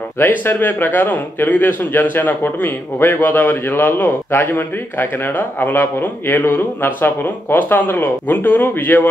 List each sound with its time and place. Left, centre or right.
0.2 s a man's voice: left